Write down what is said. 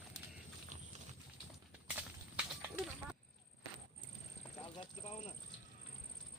জাল ভাবতে পাও না।